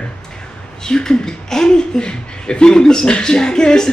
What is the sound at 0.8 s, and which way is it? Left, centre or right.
Speech, centre.